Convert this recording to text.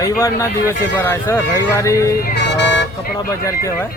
રવિવારના દિવસે ભરાય છે. રવિવારે કપડા બજાર કહેવાય.